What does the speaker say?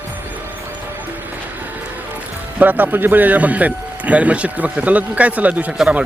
बरं, आता आपण जे बळी बघतायत, गाडीमध्ये शेतकरी बघतायत, त्यांना तुम्ही काय सल्ला देऊ शकता रामा?